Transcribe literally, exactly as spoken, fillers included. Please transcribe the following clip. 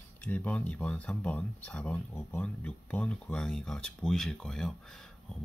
일 번, 이 번, 삼 번, 사 번, 오 번, 육 번 고양이가 보이실 거예요. 어,